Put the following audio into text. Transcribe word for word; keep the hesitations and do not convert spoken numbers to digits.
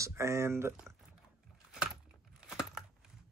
And